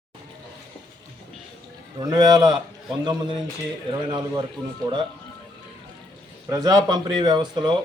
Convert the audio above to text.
2019 నుంచి 24 వరకు కూడా ప్రజా పంపిణీ వ్యవస్థలో.